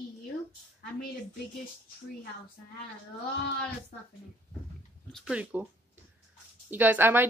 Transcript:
I made a biggest tree house and I had a lot of stuff in it. It's pretty cool. You guys, I might